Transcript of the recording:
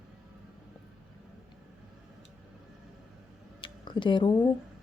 그대로.